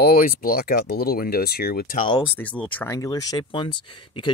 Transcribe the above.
Always block out the little windows here with towels, these little triangular shaped ones, because